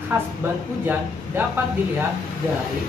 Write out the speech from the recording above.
Khas ban hujan dapat dilihat dari